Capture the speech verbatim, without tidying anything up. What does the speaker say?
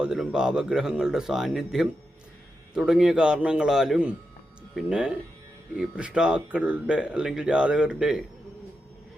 പാപഗ്രഹങ്ങളുടെ സാന്നിധ്യം തുടങ്ങിയ കാരണങ്ങളാലും പിന്നെ ഈ പൃഷ്ടാക്കളുടെ അല്ലെങ്കിൽ ജാതകരുടെ.